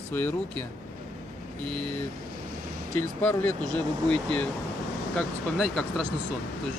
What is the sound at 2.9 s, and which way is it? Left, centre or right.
Speech, centre.